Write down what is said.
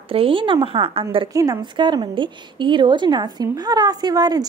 త్రయీ నమః. అందరికీ నమస్కారం అండి. ఈ రోజున సింహరాశి వారి